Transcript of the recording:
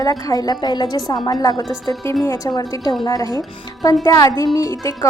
खायला प्यायला जे सामान लागत असतं ते मी याच्यावरती ठेवणार आहे. पण त्याआधी मी इथे.